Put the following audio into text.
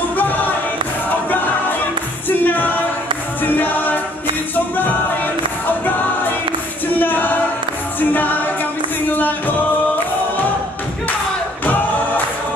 Alright, alright, tonight, tonight, it's alright, alright, tonight, tonight, got me singing like, oh, come on, oh.